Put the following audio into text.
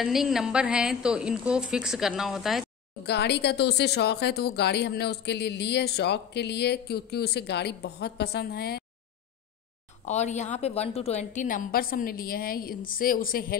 Running number हैं तो इनको फिक्स करना होता है। गाड़ी का तो उसे शौक़ है, तो वो गाड़ी हमने उसके लिए ली है शौक़ के लिए, क्योंकि उसे गाड़ी बहुत पसंद है। और यहाँ पे 1 to 20 numbers हमने लिए हैं, इनसे उसे हेल्प।